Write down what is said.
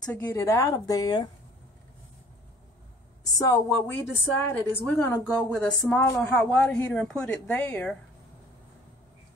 To get it out of there. So what we decided is we're going to go with a smaller hot water heater and put it there.